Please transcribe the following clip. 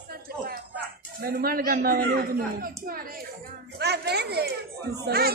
Meno male che abbiamo venuto noi. Va bene.